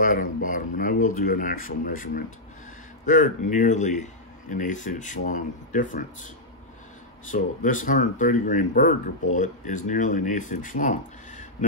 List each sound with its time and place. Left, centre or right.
0.0 s speech: left
7.2 s speech: left